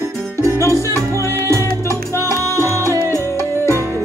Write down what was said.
No se puede tumbar.